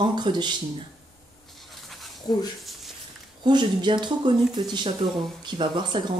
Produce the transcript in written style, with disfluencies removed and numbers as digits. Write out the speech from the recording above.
Encre de Chine. Rouge. Rouge du bien trop connu petit chaperon qui va voir sa grand.